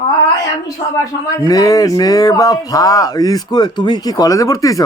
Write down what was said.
আমি সবার সমাজ নে নে বা ফা স্কুল। তুমি কি কলেজে পড়তেছ?